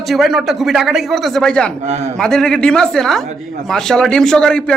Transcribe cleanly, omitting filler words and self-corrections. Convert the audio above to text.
ভাই নটটা খুবই ডাকাডাকি করতেছে ভাইজান। হ্যাঁ। মাদের কি ডিম আছে না? হ্যাঁ, ডিম আছে। মাশাআল্লাহ, ডিম সহকারে।